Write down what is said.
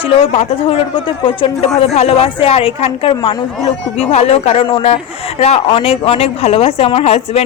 ওর বাতাসা হুড়োড় করতে প্রচণ্ডভাবে ভালোবাসে। আর এখানকার মানুষগুলো খুবই ভালো, কারণ ওনারা অনেক অনেক ভালোবাসে আমার হাজব্যান্ড।